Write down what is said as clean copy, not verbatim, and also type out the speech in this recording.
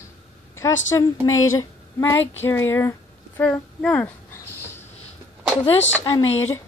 Custom made mag carrier for Nerf. So this I made.